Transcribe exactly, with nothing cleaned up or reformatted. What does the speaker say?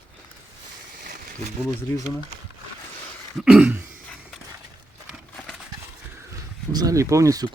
Тут було зрізане. Взагалі повністю.